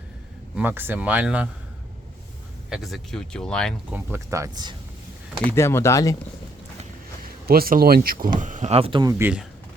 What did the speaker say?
Максимальна Executive Line комплектація. Йдемо далі. По салончику автомобіль.